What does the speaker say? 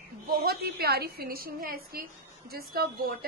बहुत ही प्यारी फिनिशिंग है इसकी, जिसका बॉटम।